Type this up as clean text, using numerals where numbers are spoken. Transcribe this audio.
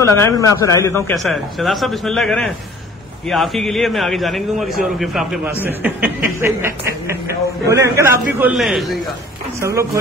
लगाएं, फिर मैं आपसे राय लेता हूँ कैसा है। शहजाद साहब बिस्मिल्लाह करें, ये आप ही के लिए, मैं आगे जाने नहीं दूंगा किसी और गिफ्ट आपके पास से। बोले अंकल आप भी खोल लें, सब लोग खोल।